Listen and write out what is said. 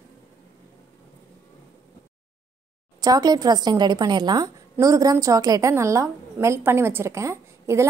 Chocolate frosting ready பண்ணிடலாம். 100 gram சாக்லேட்டை நல்லா மெல்ட் பண்ணி வச்சுருக்கேன். இதில்